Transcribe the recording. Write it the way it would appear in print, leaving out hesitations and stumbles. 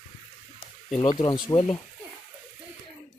El otro anzuelo.